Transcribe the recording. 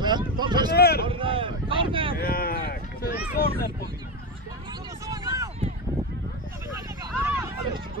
Corner! Corner powinien.